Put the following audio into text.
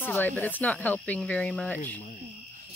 Light, but it's not helping very much.